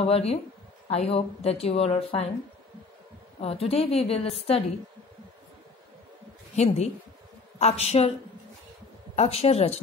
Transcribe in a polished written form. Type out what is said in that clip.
How are you? I hope that you all are fine. Today we will study Hindi Akshar Rachna.